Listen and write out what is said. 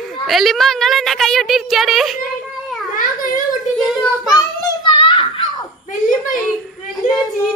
വല്യമ്മ നിങ്ങൾ എന്നെ കൈയൊട്ടിരിക്കാണ്.